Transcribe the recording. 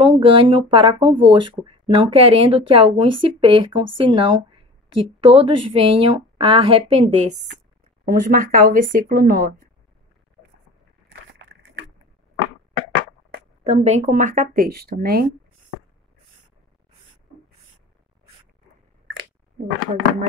Longânimo para convosco, não querendo que alguns se percam, senão que todos venham a arrepender-se. Vamos marcar o versículo 9. Também com marca-texto, amém? Eu vou fazer mais.